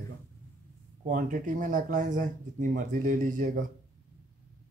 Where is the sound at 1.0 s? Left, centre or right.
Right.